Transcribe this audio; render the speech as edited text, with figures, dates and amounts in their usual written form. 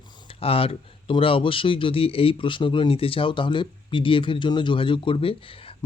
আর তোমরা অবশ্যই যদি এই প্রশ্নগুলো নিতে চাও তাহলে পিডিএফের জন্য যোগাযোগ করবে।